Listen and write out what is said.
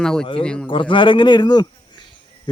കൊച്ചിനെ കുറച്ചു നേരം ഇങ്ങനെ ഇരുന്നു.